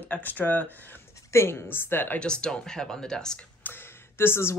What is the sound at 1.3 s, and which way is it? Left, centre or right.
Speech, left.